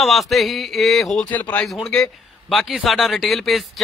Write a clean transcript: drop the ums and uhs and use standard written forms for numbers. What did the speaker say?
واسطے ہی ایہہ ہول سیل پرائس ہون گے۔ باقی ساڈا ریٹیل پیج۔